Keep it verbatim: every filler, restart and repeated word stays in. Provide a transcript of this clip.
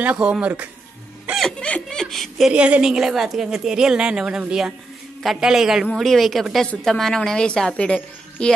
Homework தெரியாத நீங்களே பார்த்துக்கோங்க. தெரியலனா என்ன பண்ண முடியும்? கட்டளைகள்: மூடி வைக்கப்பட்ட சுத்தமான உணவை சாப்பிடு.